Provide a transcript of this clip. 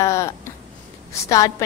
Start.